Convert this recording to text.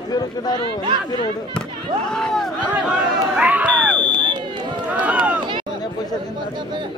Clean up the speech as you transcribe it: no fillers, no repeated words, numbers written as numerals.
तेरो केटाहरू हो नि, तेरो होटल। पैसा दिनु।